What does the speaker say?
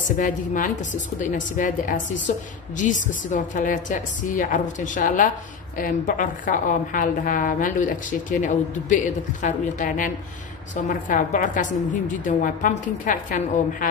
Sabaadiga maalin kasta isku day inaad sabaadi aa siiso. Jiiska sidoo kaleeta siiya caruurta, insha Allah. Bocorka oo maxaa la dhahaa, maalin dhaweed aa ka sheekeynay, oo dube ee dadka qaar u yaqaanaan. Soo marka bocorkaasna muhiim jiddan waa. Pumpkinka kan oo maxaa.